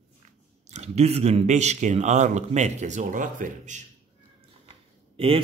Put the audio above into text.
Düzgün beşgenin ağırlık merkezi olarak verilmiş. Eğer